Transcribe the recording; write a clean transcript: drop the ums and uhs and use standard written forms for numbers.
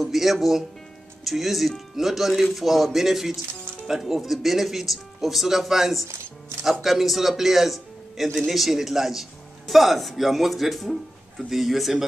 Be able to use it not only for our benefit, but of the benefit of soccer fans, upcoming soccer players, and the nation at large. First, we are most grateful to the US Embassy.